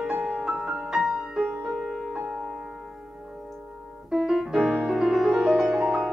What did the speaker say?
(no speech)